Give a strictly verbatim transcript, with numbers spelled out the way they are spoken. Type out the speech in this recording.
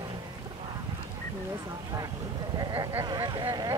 Nous laisse un flag.